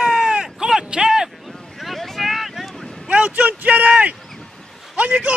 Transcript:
Come on, Kev! Well done, Jerry! On you go!